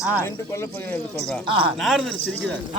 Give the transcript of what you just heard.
என்று கொல்லப் போகிறேன் என்று சொல்றான். நாரதர் சிரிக்கிறார்.